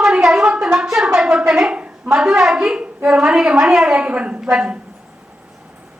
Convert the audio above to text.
ಮನೆಗೆ 50 ಲಕ್ಷ ರೂಪಾಯಿ ಕೊಡ್ತೇನೆ, ಮದುವೆ ಆಗಿ ಇವರ ಮನೆಗೆ ಮಣಿಯಾಳಿಯಾಗಿ ಬರ್ಲಿ.